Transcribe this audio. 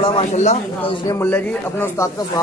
माशाल्लाह। तो इसलिए मुल्ला जी अपने उस्ताद का।